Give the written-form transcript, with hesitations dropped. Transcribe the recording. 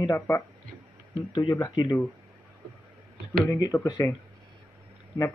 Dapat 17 kilo. RM10.20.